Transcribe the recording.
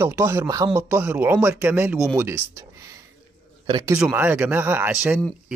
وطاهر محمد طاهر وعمر كمال وموديست. ركزوا معايا يا جماعة عشان.